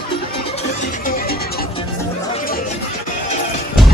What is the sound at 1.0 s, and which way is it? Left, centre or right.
Music, left.